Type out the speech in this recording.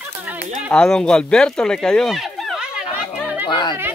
A don Gualberto le cayó.